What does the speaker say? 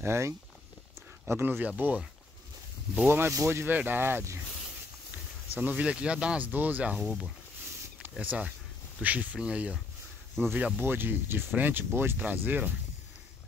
É, hein? Olha que novilha boa. Boa, mas boa de verdade. Essa novilha aqui já dá umas 12 arroba. Essa do chifrinho aí, ó. Novilha boa de frente, boa de traseira, ó.